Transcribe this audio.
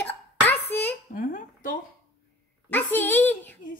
20。 응, 또. 21。